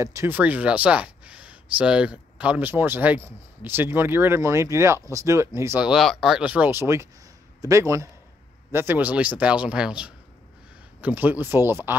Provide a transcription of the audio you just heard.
Had two freezers outside. So called him this morning and said, hey, you said you want to get rid of it, I'm going to empty it out. Let's do it. And he's like, well, all right, let's roll. So the big one, that thing was at least 1,000 pounds, completely full of